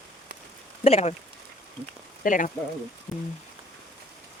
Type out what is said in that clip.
ഇതല്ലേ കിണർ? ഇതല്ലേ കിണർ?